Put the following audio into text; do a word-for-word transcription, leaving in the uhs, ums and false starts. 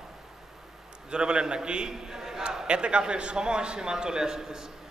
জোরে বলেন না কি? এতেকাফের সময়সীমা চলে আসতেছে।